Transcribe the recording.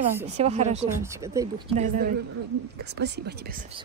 Всего Моя хорошего. Кошечка, дай Бог тебе Да, давай. Здоровья, родненькая. Спасибо тебе за все.